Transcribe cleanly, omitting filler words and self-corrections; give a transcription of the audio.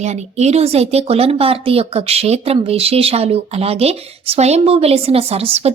అని. ఈ రోజైతే కొలను భారతి యొక్క క్షేత్రం విశేషాలు, అలాగే స్వయంభూ వెలిసిన సరస్వతి.